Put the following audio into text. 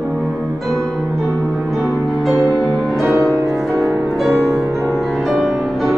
(no speech)